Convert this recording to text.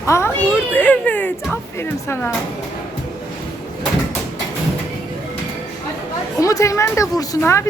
Aa, vurdu, evet. Aferin sana. Umut Eymen de vursun abi.